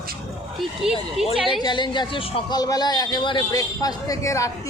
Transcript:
কি কি কি চ্যালেঞ্জ? চ্যালেঞ্জ আছে সকালবেলা একেবারে ব্রেকফাস্ট থেকে রাত্রি।